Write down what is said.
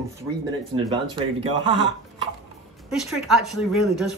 3 minutes in advance, ready to go. Haha. This trick actually really does